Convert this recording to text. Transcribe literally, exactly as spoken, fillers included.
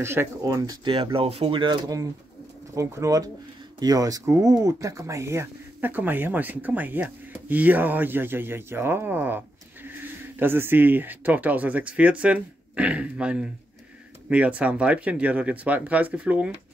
Scheck und der blaue Vogel, der da so rum, rumknurrt. Ja, ist gut. Na, komm mal her. Na, komm mal her, Mäuschen. Komm mal her. Ja, ja, ja, ja, ja. Das ist die Tochter aus der sechs vierzehn. Mein mega zahm Weibchen. Die hat heute den zweiten Preis geflogen.